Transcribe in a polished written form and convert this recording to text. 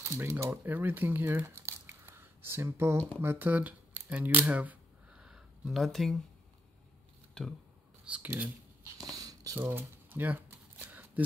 Bring out everything here. Simple method, and you have nothing to scare. So yeah.